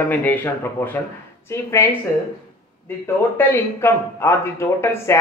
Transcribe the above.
In ratio and proportion. See friends, the total income or the total